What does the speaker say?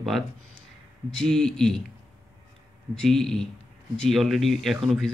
বাদ। GE, GE, জি already এখনও।